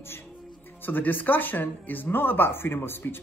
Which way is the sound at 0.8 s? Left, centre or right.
Left.